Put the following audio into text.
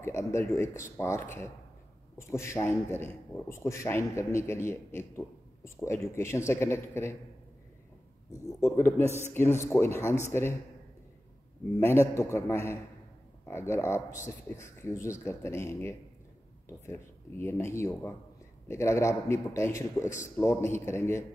के अंदर जो एक स्पार्क है उसको शाइन करें और उसको शाइन करने के लिए एक तो उसको एजुकेशन से कनेक्ट करें और फिर अपने स्किल्स को इन्हांस करें। मेहनत तो करना है, अगर आप सिर्फ एक्सक्यूज़ेस करते रहेंगे तो फिर ये नहीं होगा। लेकिन अगर आप अपनी पोटेंशियल को एक्सप्लोर नहीं करेंगे।